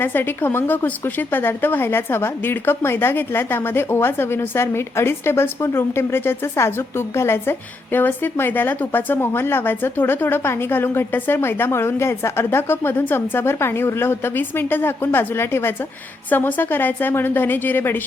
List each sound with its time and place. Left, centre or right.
0.0 s a woman's voice: left